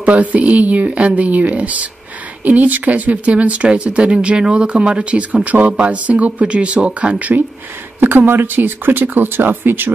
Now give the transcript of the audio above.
Both the EU and the US. In each case, we have demonstrated that in general the commodity is controlled by a single producer or country. The commodity is critical to our future.